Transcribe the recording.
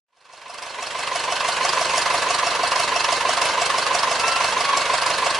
(no speech)